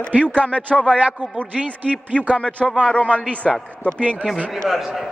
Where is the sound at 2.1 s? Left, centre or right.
Left.